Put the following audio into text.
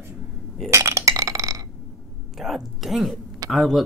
Yeah. God dang it. I look.